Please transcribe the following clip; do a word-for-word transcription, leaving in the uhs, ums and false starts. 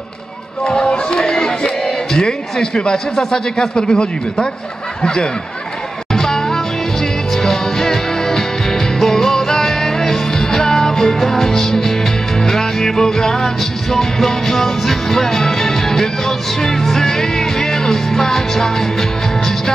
Pięknie śpiewacie, w zasadzie Kasper wychodzimy, tak? Idziemy. Małe dziecko wie, bo loda jest dla bogaczy, dla niebogaczy są prognozy złe, więc ostrzyj łzy i nie rozpaczaj. Dziś.